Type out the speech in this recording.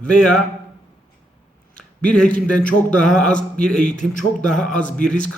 Veya bir hekimden çok daha az bir eğitim, çok daha az bir risk.